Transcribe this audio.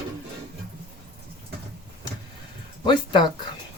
Ось так.